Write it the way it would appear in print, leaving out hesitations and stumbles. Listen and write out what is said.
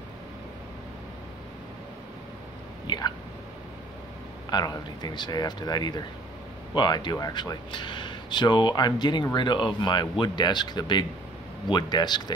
Yeah. I don't have anything to say after that either. Well, I do actually. So I'm getting rid of my wood desk, the big wood desk that